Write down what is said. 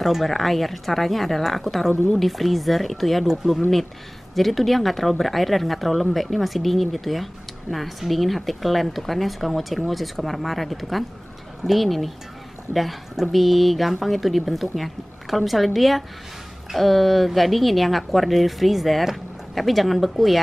Terlalu berair. Caranya adalah aku taruh dulu di freezer itu ya 20 menit. Jadi tuh dia nggak terlalu berair dan nggak terlalu lembek. Ini masih dingin gitu ya. Nah, sedingin hati kalian tuh kan yang suka ngoceh-ngoceh, suka marah-marah gitu kan. Dingin ini. Udah lebih gampang itu dibentuknya. Kalau misalnya dia nggak dingin ya, nggak keluar dari freezer, tapi jangan beku ya.